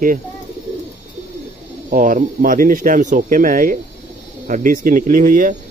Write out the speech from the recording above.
और मादिन इस टाइम सोके में है, ये हड्डी इसकी निकली हुई है।